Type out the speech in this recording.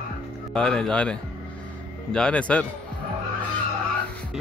जा रहे हैं, जा रहे हैं, जा रहे हैं सर।